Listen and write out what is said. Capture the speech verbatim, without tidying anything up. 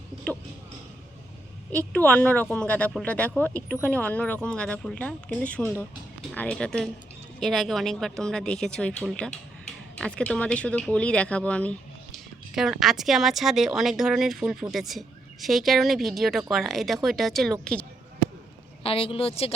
একটু একটু অন্যরকম গাঁদা ফুলটা, দেখো একটুখানি অন্যরকম গাঁদা ফুলটা, কিন্তু সুন্দর। আর এটা তো এর আগে অনেকবার তোমরা দেখেছো ওই ফুলটা। আজকে তোমাদের শুধু ফুলই দেখাবো আমি, কারণ আজকে আমার ছাদে অনেক ধরনের ফুল ফুটেছে, সেই কারণে ভিডিওটা করা। এই দেখো, এটা হচ্ছে লক্ষ্মী, আর এগুলো হচ্ছে।